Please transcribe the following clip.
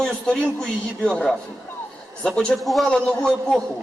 Сторінку її біографії. Започаткувала нову епоху.